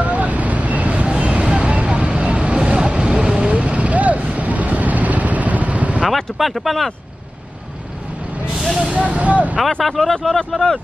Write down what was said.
Awas depan, depan, Mas. Awas, awas, lurus, lurus, lurus.